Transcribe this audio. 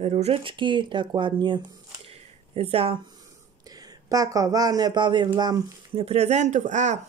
Różyczki, tak ładnie zapakowane, powiem Wam, prezentów. A